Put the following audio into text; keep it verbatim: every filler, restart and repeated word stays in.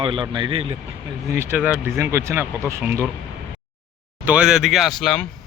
Allowed নাই রে। এই জিনিসটা যা ডিজাইন করছে না, কত সুন্দর। তো guys, এদিকে আসলাম।